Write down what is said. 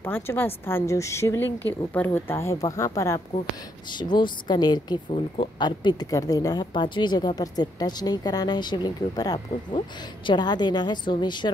पांचवा स्थान जो शिवलिंग के ऊपर होता है वहाँ पर आपको वो उस कनेर के फूल को अर्पित कर देना है। पांचवी जगह पर सिर्फ टच नहीं कराना है, शिवलिंग के ऊपर आपको वो चढ़ा देना है। सोमेश्वर।